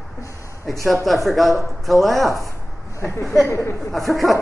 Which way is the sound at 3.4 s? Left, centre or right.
Left.